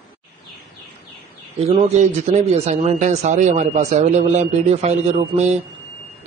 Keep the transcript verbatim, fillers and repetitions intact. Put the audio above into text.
इग्नू के जितने भी असाइनमेंट हैं सारे हमारे पास अवेलेबल हैं P D F file के रूप में।